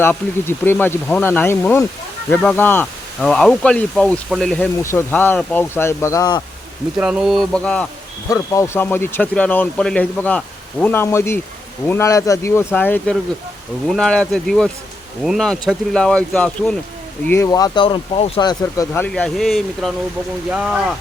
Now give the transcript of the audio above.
आपुलकीची प्रेमाची भावना नाही म्हणून हे बघा, अवकाळी पाऊस पडलेले आहे, मुसळधार पाऊस आहे बघा मित्रांनो. बघा, भर पावसामध्ये छत्र्या लावून पडलेले आहेत बघा. उन्हामध्ये, उन्हाळ्याचा दिवस आहे, तर उन्हाळ्याचा दिवस उन्हा छत्री लावायचा असून हे वातावरण पावसाळ्यासारखं झालेले आहे मित्रांनो, बघून घ्या.